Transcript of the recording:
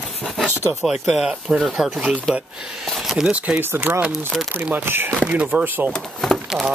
Stuff like that, printer cartridges, but in this case, the drums, they're pretty much universal.